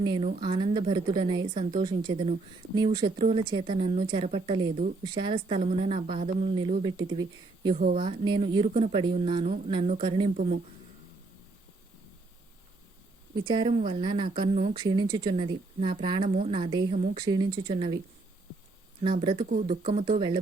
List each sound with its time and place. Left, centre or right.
0.0 s a woman's voice: centre
5.0 s a woman's voice: centre
13.3 s a woman's voice: centre
19.0 s a woman's voice: centre